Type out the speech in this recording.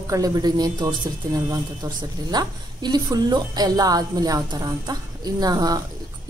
ಕಳ್ಳೆ ಬಿಡಿನೇ ತೋರಿಸಿರ್ತೀನಲ್ವ ಅಂತ ತೋರಿಸಿರ್ಲಿಲ್ಲ. ಇಲ್ಲಿ ಫುಲ್ಲು ಎಲ್ಲ ಆದಮೇಲೆ ಯಾವ ಥರ ಅಂತ ಇನ್ನು.